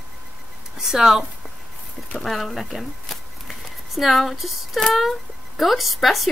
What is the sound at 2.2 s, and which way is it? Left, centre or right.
A woman's voice, centre.